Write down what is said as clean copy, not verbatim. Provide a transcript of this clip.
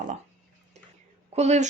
Коли в